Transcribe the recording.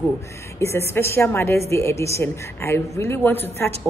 Go. It's a special Mother's Day edition. I really want to touch